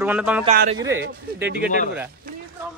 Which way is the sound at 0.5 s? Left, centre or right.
Right.